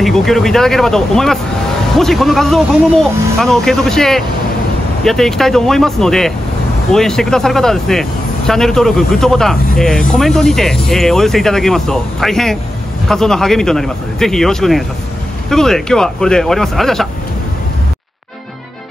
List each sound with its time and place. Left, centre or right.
0.0 s speech: centre